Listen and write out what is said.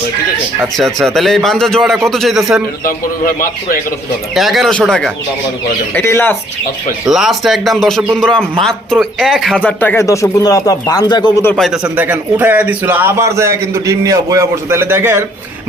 ভাই, ঠিক আছে? আচ্ছা, তাহলে এই বাঞ্জা জোড়াটা কত চাইতেছেন? এটার দাম পড়বে ভাই মাত্র 1100 টাকা। 1100 টাকা। কোনো দামাদামি করা যাবে না। এটাই last? Last price. Last একদম। দর্শক বন্ধুরা, মাত্র 1000 টাকায় দর্শক বন্ধুরা আপনার বাঞ্জা কবুতর পাইতেছেন। দেখেন, উঠাইয়া দিছিল, আবার যায় কিন্তু ডিম নিয়ে বয়া পড়ছে। তাহলে দেখেন।